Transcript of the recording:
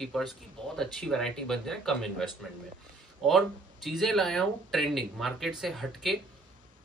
Purse की बहुत अच्छी वैरायटी बन जाए कम इन्वेस्टमेंट में। और चीज़ें लाया हूँ ट्रेंडिंग, मार्केट से हटके।